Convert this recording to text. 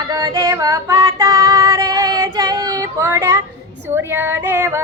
નાગદેવ પાતારે જઈ પડ્યા, સૂર્યદેવ.